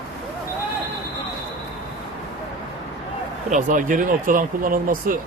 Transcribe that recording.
Biraz daha geri noktadan kullanılması.